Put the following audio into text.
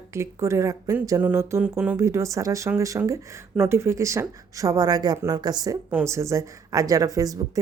Click করে রাখবেন, যেন নতুন কোনো ভিডিও ছাড়ার সঙ্গে সঙ্গে নোটিফিকেশান সবার আগে আপনার কাছে পৌঁছে যায়। আর যারা ফেসবুক থেকে